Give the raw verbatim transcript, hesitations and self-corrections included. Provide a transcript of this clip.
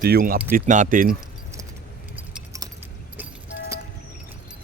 Ito yung update natin.